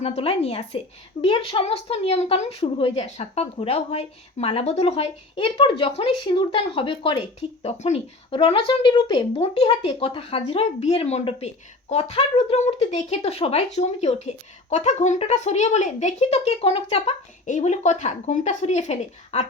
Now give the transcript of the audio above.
তোলায় নিয়ে আসে। বিয়ের সমস্ত নিয়মকানুন শুরু হয়ে যায়, সাত পা ঘোরাও হয়, মালা বদল হয়। এরপর যখনই সিঁদুরদান হবে করে, ঠিক তখনই রণচণ্ডী রূপে বঁটি হাতে কথা হাজির হয় বিয়ের মণ্ডপে। কথার রুদ্রমূর্তি দেখে তো সবাই চমকে ওঠে। কথা ঘোমটাটা সরিয়ে বলে, দেখি তো কে কনক চাঁপা। এই বলে কথা ঘোমটা সরিয়ে ফেলে। আর